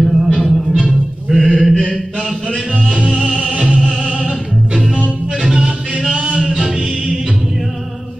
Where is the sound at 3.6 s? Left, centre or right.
Right.